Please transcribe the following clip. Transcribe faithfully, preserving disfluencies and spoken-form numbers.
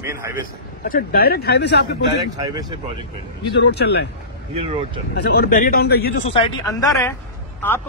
Main highway से। अच्छा, direct highway से आपके project, direct highway से प्रोजेक्ट पे ये जो रोड चल रहा है, ये रोड चल रहा है। अच्छा, और बहरिया टाउन का ये जो सोसाइटी अंदर है, आपको।